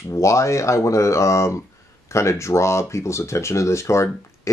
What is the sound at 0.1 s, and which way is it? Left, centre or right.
Speech, left.